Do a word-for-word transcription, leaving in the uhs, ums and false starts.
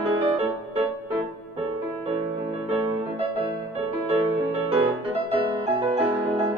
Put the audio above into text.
(no speech)